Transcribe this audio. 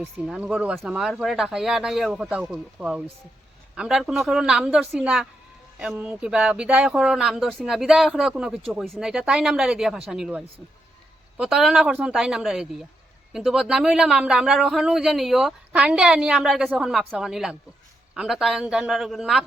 হইছি না, আমি গরু আসলাম আমার পরে ডাকাইয়া আনাইয়া ও কথাও কোয়া হয়েছে। আমরা আর কোনো কারো নাম ধরছি না, কিবা বিধায়কেরও নাম ধরছি না, বিধায়কেরও কোনো কিছু কইছি না। এটা তাই নামরারে দিয়া ভাষা নিলো আইসুন, প্রতারণা করছেন তাই নামরারে দিয়া। কিন্তু বদনামি হইলাম আমরা। আমরা ওখানেও যে নিও ঠান্ডে আনি আমরা কাছে এখন মাপ চাওয়ানি লাগবো। আমরা তাই মাপ।